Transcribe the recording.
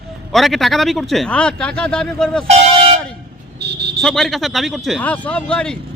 ওরা কি টাকা দাবি করছে? হ্যাঁ, টাকা দাবি করবে সবার গাড়ি। সব গাড়ির কাছে দাবি করছে? হ্যাঁ, সব গাড়ি।